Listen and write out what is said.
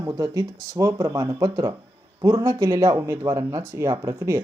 मुदतीत स्वप्रमाणपत्र पूर्ण केलेल्या उमेदवारांनाच या प्रक्रियेत.